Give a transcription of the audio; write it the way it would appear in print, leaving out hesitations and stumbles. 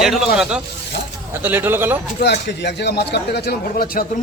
Late হলো কেন? এত লেট হলো কেন? দুটো 1 কেজি। এক জায়গায় মাছ কাটতে গেছিলাম ভোরবেলা 76।